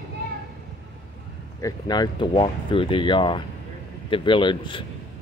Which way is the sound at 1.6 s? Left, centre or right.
Centre.